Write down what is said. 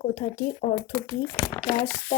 কথাটির অর্থ কী? রাস্তা।